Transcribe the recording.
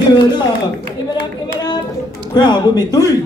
Give it up. Give it up, give it up. Crowd with me, 3.